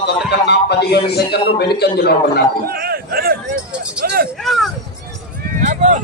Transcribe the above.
కన్నా 15 సెకండ్లు వెనుకంజలో ఉన్నది.